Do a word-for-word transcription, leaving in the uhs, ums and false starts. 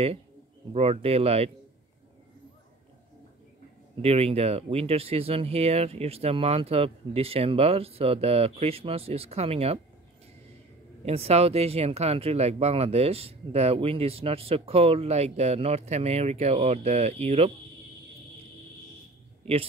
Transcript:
Broad daylight during the winter season here. It's the month of December, so the Christmas is coming up. In South Asian country like Bangladesh, the wind is not so cold like the North America or the Europe. It's